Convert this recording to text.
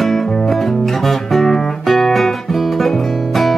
(no speech)